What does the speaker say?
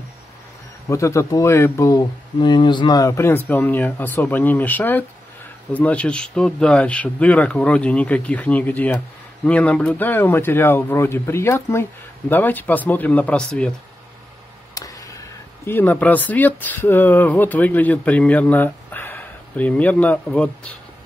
Вот этот лейбл, ну я не знаю, в принципе, он мне особо не мешает. Значит, что дальше? Дырок вроде никаких нигде не наблюдаю. Материал вроде приятный. Давайте посмотрим на просвет. И на просвет вот выглядит примерно вот.